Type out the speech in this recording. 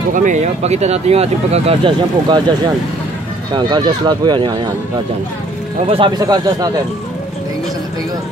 Po kami, yan, pakita natin yung ating pagka-guardians. Yan po, guardians yan. Yan, guardians lahat po yan, yan, guardians. Ano ba sabi sa guardians natin? Thank you, thank you.